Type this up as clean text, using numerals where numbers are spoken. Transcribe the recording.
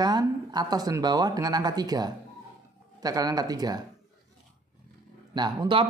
Atas dan bawah dengan angka 3. Kita kalikan angka 3. Nah, untuk apa?